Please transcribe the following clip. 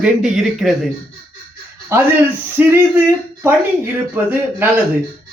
வேண்டி இருக்கிறது. அதில் சிறிது பணி இருப்பது நல்லது.